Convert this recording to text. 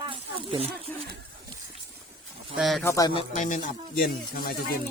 เป็น แต่เข้าไปไม่เหม็นอับ เย็น ข้างในจะเย็น